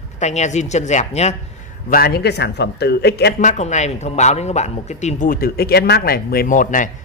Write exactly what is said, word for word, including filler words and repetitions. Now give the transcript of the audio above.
Tai nghe zin chân dẹp nhá. Và những cái sản phẩm từ ích ét Max hôm nay mình thông báo đến các bạn một cái tin vui từ ích ét Max này, mười một này.